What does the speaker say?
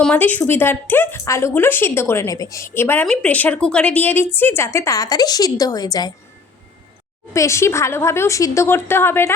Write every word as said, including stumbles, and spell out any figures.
তোমাদের সুবিধার্থে আলুগুলো সিদ্ধ করে নেবে। এবার আমি প্রেশার কুকারে দিয়ে দিচ্ছি, যাতে তাড়াতাড়ি সিদ্ধ হয়ে যায়। বেশি ভালোভাবেও সিদ্ধ করতে হবে না।